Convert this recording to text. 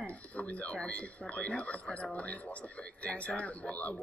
এই চার্চের ঘটনা। এছাড়া অনেক জায়গায় আমরা।